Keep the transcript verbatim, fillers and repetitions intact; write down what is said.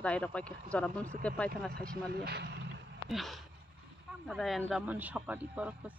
Rai rok paikha jora bumswk khe paithangkha saisimaliya. Rayan Raman sokadi borok.